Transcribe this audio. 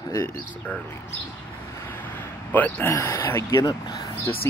It is early. But I get up to see.